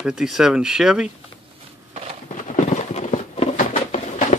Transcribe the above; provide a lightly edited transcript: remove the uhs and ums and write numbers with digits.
57 Chevy.